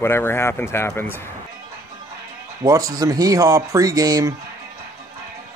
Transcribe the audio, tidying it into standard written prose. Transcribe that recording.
Whatever happens, happens. Watching some hee-haw pregame.